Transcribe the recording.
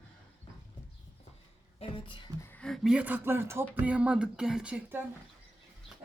Evet. Bir yatakları toplayamadık gerçekten.